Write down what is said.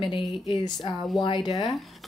Mini is wider.